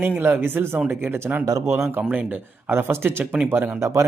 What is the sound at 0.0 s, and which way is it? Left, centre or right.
Speech, right.